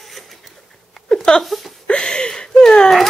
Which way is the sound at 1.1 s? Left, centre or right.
Centre.